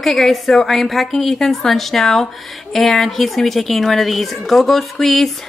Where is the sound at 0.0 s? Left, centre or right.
Centre.